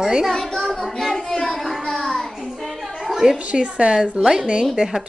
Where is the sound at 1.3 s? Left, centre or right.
Centre.